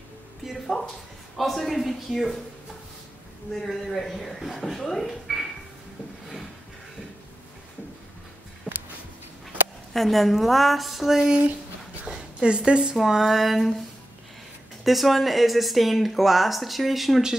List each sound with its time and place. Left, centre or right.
0.5 s a sound: centre
1.4 s speech: centre
3.5 s speech: centre
9.9 s speech: centre
11.2 s a woman's voice: right
12.9 s speech: centre
14.9 s speech: centre